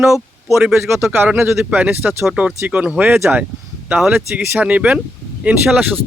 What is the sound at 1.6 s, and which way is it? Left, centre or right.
Speech, centre.